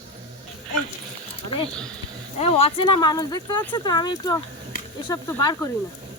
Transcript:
এই আরে, এই অচেনা মানুষ দেখতে পাচ্ছ তো, আমি একটু এসব তো বার করি না।